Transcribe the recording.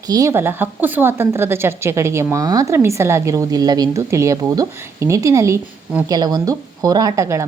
ಕೇವಲ ಹಕ್ಕು ಸ್ವಾತಂತ್ರ್ಯದ ಚರ್ಚೆಗಳಿಗೆ ಮಾತ್ರ ಮೀಸಲಾಗಿರುವುದಿಲ್ಲವೆಂದು ತಿಳಿಯಬಹುದು. ಈ ನಿಟ್ಟಿನಲ್ಲಿ ಕೆಲವೊಂದು ಹೋರಾಟಗಳ.